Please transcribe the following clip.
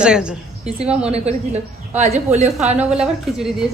পিসিমা মনে করে দিল, ও আজ পোলিও খাওয়ানো বলে আবার খিচুড়ি দিয়েছে।